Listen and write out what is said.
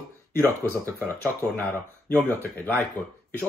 Iratkozzatok fel a csatornára, nyomjatok egy lájkot, és